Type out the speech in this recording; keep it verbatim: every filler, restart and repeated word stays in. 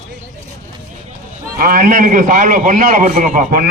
அண்ணனுக்கு சால்வை பொன்னாட பொறுத்துங்கப்பா. பொன்னா.